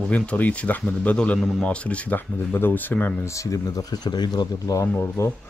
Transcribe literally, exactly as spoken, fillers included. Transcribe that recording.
وبين طريقة سيد أحمد البدوي، لأنه من معاصري سيد أحمد البدوي، سمع من سيد ابن دقيق العيد رضي الله عنه وأرضاه.